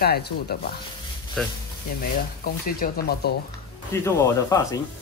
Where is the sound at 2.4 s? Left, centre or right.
Left.